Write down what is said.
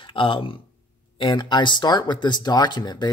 And I start with this document.